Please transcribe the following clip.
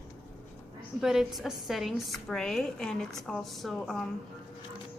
But it's a setting spray, and it's also